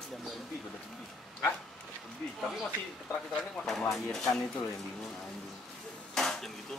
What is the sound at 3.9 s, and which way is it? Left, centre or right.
Speech, centre.